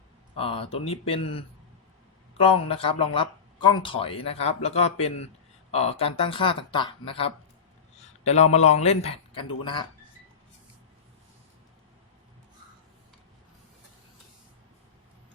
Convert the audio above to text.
ตัวนี้เป็น กล้องนะครับรองรับกล้องถอยนะครับ แล้วก็เป็นการตั้งค่าต่างๆนะครับ เดี๋ยวเรามาลองเล่นแผ่นกันดูนะฮะ